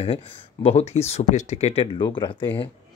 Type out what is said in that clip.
हैं, बहुत ही सोफिस्टिकेटेड लोग रहते हैं।